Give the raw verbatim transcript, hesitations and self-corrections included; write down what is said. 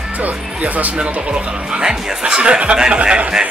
ちょっと優しめのところから。何優しめの、何何何。